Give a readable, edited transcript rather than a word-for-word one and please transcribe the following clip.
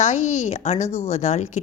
சாயியை அணுகுவதால்.